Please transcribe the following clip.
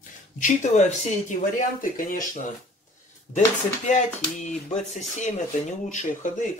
Учитывая все эти варианты, конечно, dc5 и bc7 это не лучшие ходы.